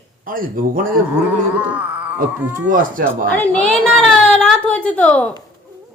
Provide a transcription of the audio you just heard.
আরে ওখানে যে ঘুরে ঘুরে তো আর পুচু আসছে আবার। আরে নে না, রাত হয়েছে তো।